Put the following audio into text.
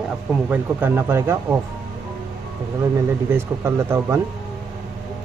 आपको मोबाइल को करना पड़ेगा ऑफ। तो चलो मैं डिवाइस को कर लेता हूँ बंद।